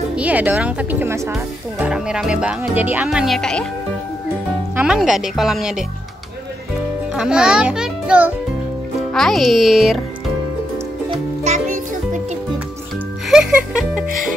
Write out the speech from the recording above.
Iya, ada orang tapi cuma satu, nggak rame-rame banget. Jadi aman ya, Kak ya? Aman nggak, Dek, kolamnya, Dek? Aman ya. Apa tuh? Air. Tapi seperti.